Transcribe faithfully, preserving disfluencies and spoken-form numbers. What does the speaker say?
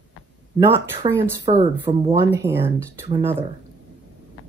Not transferred from one hand to another.